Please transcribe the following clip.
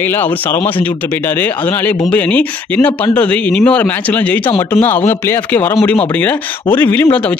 அவர் சரமா செஞ்சு கொடுத்து போயிட்டாரு. அதனாலே மும்பை அணி என்ன பண்றது, இனிமே வர மேட்ச்லாம் ஜெயிச்சா மட்டும்தான் அவங்க பிளே ஆஃப்கே வர முடியும் அப்படிங்கிற ஒரு விளிம்புல தவிச்சு.